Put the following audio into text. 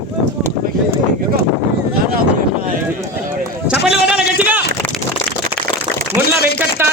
చప్పట్లు కొట్టాలి గట్టిగా. ముళ్ళ వెంకట.